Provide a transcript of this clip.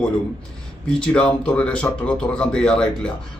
പോലും Peechi dam shutter തുറക്കാൻ തയ്യാറായിട്ടില്ല.